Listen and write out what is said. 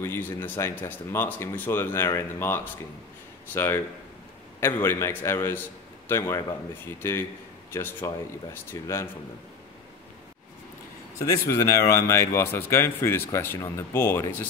We're using the same test and mark scheme. We saw there was an error in the mark scheme. So everybody makes errors. Don't worry about them if you do. Just try your best to learn from them. So this was an error I made whilst I was going through this question on the board. It's a